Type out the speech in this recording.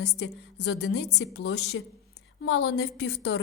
З одиниці площі мало не в півтори.